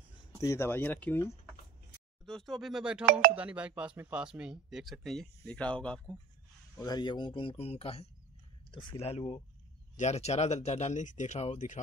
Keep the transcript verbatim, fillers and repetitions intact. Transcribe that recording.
तो ये दवाइयाँ रखी हुई हैं। दोस्तों अभी मैं बैठा हूँ सुदानी भाई के पास में, पास में ही देख सकते हैं, ये दिख रहा होगा आपको, उधर ये ऊँट ऊँट उनका है। तो फिलहाल वो जा रहे चारा डालने, देख रहा हो दिख रहा।